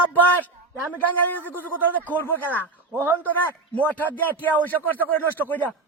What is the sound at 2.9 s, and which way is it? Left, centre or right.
Speech, right.